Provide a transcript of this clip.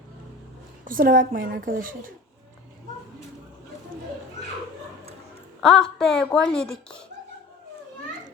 Kusura bakmayın arkadaşlar. Ah be, gol yedik.